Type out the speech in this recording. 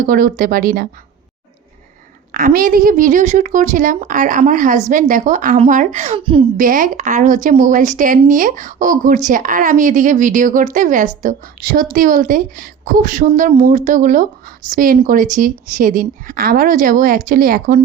করে উঠতে পারি না। আমি এদিকে ভিডিও শ্যুট করছিলাম আর আমার হাজব্যান্ড দেখো আমার ব্যাগ আর হচ্ছে মোবাইল স্ট্যান্ড নিয়ে ও ঘুরছে, আর আমি এদিকে ভিডিও করতে ব্যস্ত। সত্যি বলতে খুব সুন্দর মুহূর্তগুলো স্পেন্ড করেছি সেদিন। আবারও যাব। অ্যাকচুয়ালি এখন।